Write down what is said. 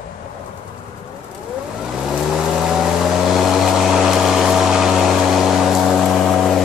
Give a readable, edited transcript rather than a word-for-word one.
(no speech)